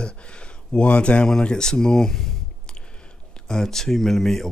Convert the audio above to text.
Wire down when I get some more 2mm.